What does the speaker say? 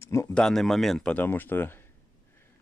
Ну, в данный момент, потому что.